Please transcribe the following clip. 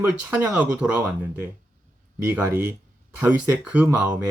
찬양하고 돌아왔는데 미갈이 다윗의 그 마음에